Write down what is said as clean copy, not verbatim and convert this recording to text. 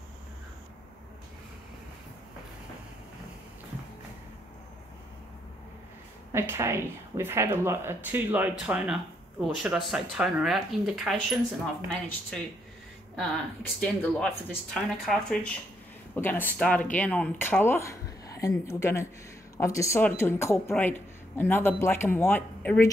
Okay, we've had a too low toner, or should I say toner out indications, and I've managed to extend the life of this toner cartridge. We're going to start again on colour, and I've decided to incorporate another black and white original.